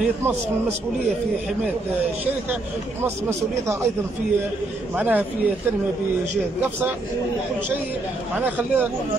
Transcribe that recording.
هي تمص من المسؤولية في حماية الشركة، تمص مسؤوليتها أيضا في معناها في التنمية بجهة قفصه وكل شيء معناها خلاها.